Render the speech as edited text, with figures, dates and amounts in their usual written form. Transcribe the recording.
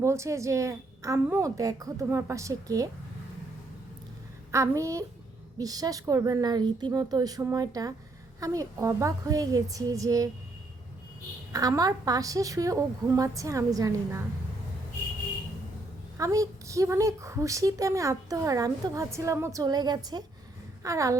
বলছে যে আম্মু দেখো তোমার পাশে কে। আমি বিশ্বাস করবেন না, রীতিমতো ওই সময়টা আমি অবাক হয়ে গেছি যে আমার পাশে শুয়ে ও ঘুমাচ্ছে, আমি জানি না। আমি কি মানে খুশিতে আমি আত্মহারা। আমি তো ভাবছিলাম ও চলে গেছে, আর আল্লাহ।